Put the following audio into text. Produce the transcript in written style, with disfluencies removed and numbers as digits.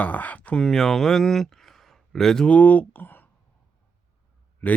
품명은 레드훅.